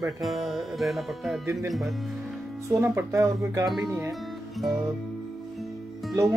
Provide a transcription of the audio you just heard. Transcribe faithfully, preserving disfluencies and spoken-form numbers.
बैठा रहना पड़ता है, दिन दिन भर सोना पड़ता है और कोई काम भी नहीं है। लोगों।